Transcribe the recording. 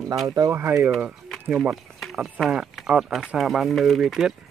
ដៅទៅហើយខ្ញុំអត់អាសាបានមើលវាទៀត។